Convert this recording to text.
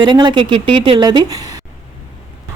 വിവരങ്ങളൊക്കെ കിട്ടിയിട്ടുള്ളത്.